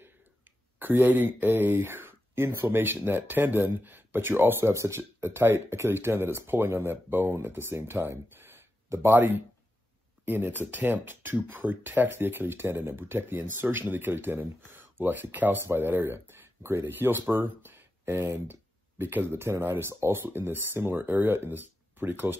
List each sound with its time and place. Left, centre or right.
0.7 s speech: right